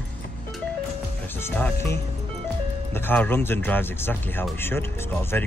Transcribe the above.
Press the start key. The car runs and drives exactly how it should. It's got a very